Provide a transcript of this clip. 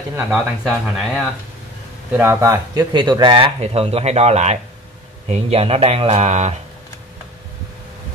Chính là đo tăng sơn hồi nãy tôi đo coi. Trước khi tôi ra thì thường tôi hay đo lại. Hiện giờ nó đang là.